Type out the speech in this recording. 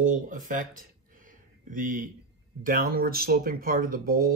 Effect. The downward sloping part of the bowl